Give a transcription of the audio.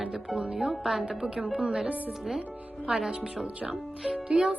Bulunuyor. Ben de bugün bunları sizle paylaşmış olacağım. Dünya